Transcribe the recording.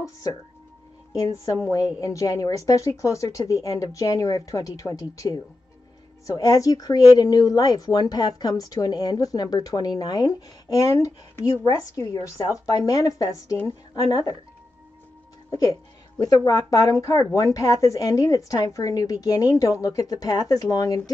Closer in some way in January, especially closer to the end of January of 2022. So as you create a new life, one path comes to an end with number 29, and you rescue yourself by manifesting another. Look at with the rock bottom card. One path is ending. It's time for a new beginning. Don't look at the path as long and